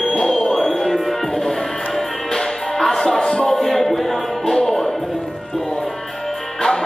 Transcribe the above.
Bored. I start smoking when I'm bored. I